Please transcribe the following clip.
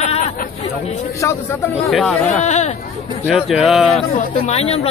Ok. Nws ces